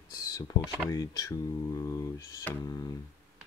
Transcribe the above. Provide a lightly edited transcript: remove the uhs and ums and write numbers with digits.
It's supposedly to some.